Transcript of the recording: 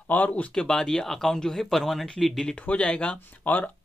और उसके बाद ये अकाउंट जो है परमानेंटली डिलीट हो जाएगा और।